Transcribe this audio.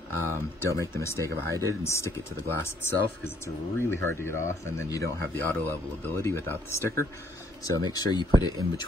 Don't make the mistake of I did and stick it to the glass itself, because it's really hard to get off, and then you don't have the auto level ability without the sticker. So make sure you put it in between.